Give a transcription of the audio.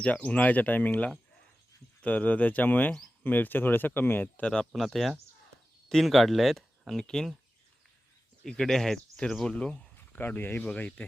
उन्हाळ्याच्या टायमिंगला, तर त्याच्यामुळे मिरच्या थोड्याशा कमी आहेत. तर आपण आता ह्या तीन काढल्या आहेत, आणखीन इकडे आहेत, तर बोललो काढूया. ही बघा इथे.